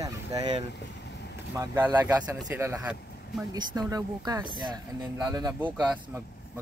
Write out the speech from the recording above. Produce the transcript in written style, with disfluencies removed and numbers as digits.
Dahil maglalagasan na sila lahat. Mag-snow daw bukas. Yeah, and then lalo na bukas,